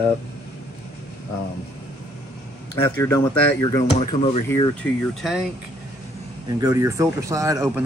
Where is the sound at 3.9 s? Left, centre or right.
Left.